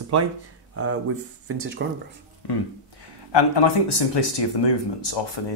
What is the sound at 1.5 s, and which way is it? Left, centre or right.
Speech, right.